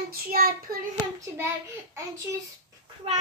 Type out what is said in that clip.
And she had put him to bed, and she's crying.